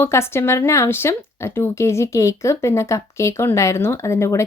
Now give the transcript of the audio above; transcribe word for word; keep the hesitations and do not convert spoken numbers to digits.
കസ്റ്റമറിന് ആവശ്യം to K G cake, പിന്നെ കപ്പ് കേക്ക് ഉണ്ടായിരുന്നു. അതിന്റെ കൂടെ.